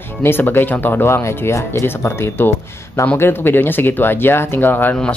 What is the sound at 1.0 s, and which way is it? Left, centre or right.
Speech, left.